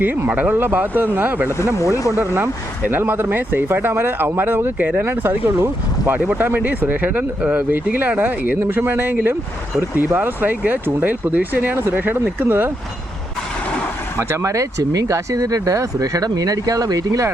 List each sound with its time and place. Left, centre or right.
0.0 s speech: right
1.5 s speech: left
2.0 s speech: right
10.2 s speech: right
14.2 s speech: right